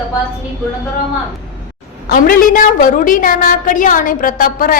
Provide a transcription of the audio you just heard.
તપાસણી પૂર્ણ કરવામાં આવી. અમરેલીના વરુડી, નાના આંકડિયા અને પ્રતાપપરા.